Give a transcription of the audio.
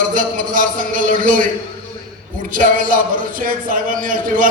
कर्जत मतदारसंघ लढलोय. पुढच्या वेळेला भरत शेठ साहेबांनी आशीर्वाद.